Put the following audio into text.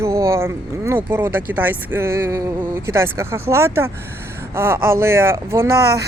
Ну, порода китайська хохлата, але вона.